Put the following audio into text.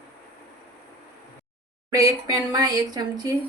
આપણે એક પેનમાં 1 ચમચી.